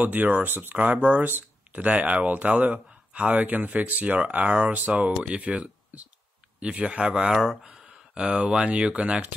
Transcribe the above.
Dear subscribers, today I will tell you how you can fix your error. So if you have error when you connect